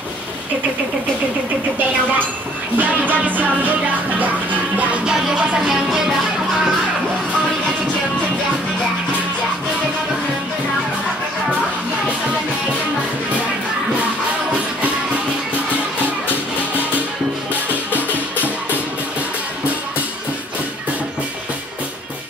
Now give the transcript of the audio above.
그대로 가. 여기저기 손들어 다 여기 와서 흔들어. 우리 같이 춤추자. 자, 그게 너도 흔들어. 머릿속에 내게.